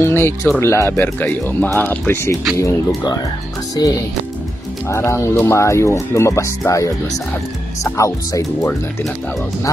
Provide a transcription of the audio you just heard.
Nature lover kayo, ma-appreciate niyo yung lugar kasi parang lumabas tayo dun sa outside world na tinatawag.